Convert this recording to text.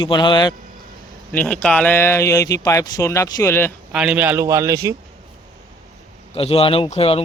પણ હવે ને કાલે અહીંથી પાઇપ છોડ નાખશું, એટલે આને મેં આલુ વાર લઈશું. હજુ આને ઉખેડવાનું.